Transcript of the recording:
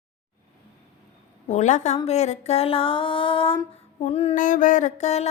உலகம் வெறுக்கலாம், உன்னை வெறுக்கலாம்.